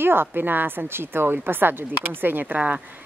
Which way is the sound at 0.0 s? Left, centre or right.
Right.